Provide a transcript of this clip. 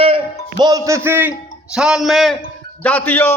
বলতেছি, সামনে জাতীয়।